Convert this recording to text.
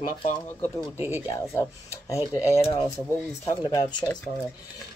My phone hook up, it was dead, y'all. So I had to add on. So what we was talking about, trust fund.